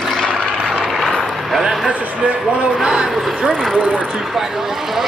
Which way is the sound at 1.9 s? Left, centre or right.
Right.